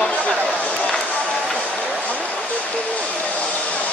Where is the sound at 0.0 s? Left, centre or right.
Left.